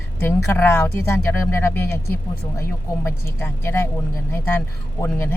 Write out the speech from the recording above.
ถึงคราวที่ท่านจะเริ่มได้รับเบี้ยยังชีพผู้สูงอายุกรมบัญชีกลางจะได้โอนเงินให้ท่านโอนเงินให้